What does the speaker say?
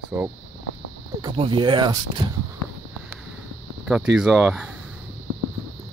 So a couple of you asked. Got these.